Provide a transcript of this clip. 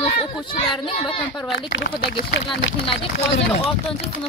O'quvchilarining vatanparvarlik ruhidagi she'rlarni tingladik. Hozir 6-sinf.